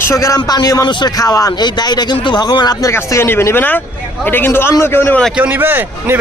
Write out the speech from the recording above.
100 গ্রাম পানীয় মানুষের খাওয়ান, এই দায়টা কিন্তু ভগবান আপনার কাছ থেকে নিবে, নিবে না? এটা কিন্তু অন্য কেউ নেবে না, কেউ নিবে? নিবে।